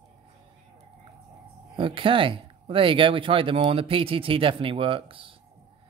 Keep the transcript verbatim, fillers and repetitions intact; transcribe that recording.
Okay, well there you go, we tried them all and the P T T definitely works.